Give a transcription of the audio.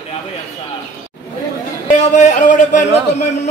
50, 60, 70, 80, 90, 300.